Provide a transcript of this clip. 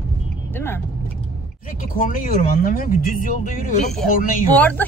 Değil mi? Sürekli korna yiyorum, anlamıyorum ki, düz yolda yürüyorum, korna yiyorum. Bu arada.